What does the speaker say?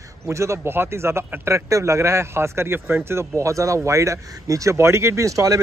मुझे तो बहुत ही ज़्यादा अट्रैक्टिव लग रहा है, खासकर ये फ्रंट से तो बहुत ज़्यादा वाइड है। नीचे बॉडी किट भी इंस्टॉल है।